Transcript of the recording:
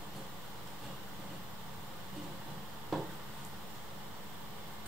(no speech)